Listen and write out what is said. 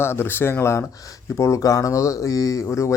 ദൃശ്യങ്ങളാണ് ഇപ്പോൾ കാണുന്നത്. ഈ ഒരു.